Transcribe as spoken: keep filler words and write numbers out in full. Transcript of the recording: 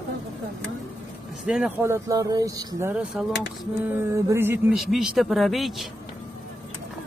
Сиденье holatlari, ichkilari, salon qismi bir yuz yetmish besh ta пробег.